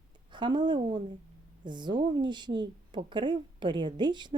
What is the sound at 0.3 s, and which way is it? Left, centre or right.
Speech, centre.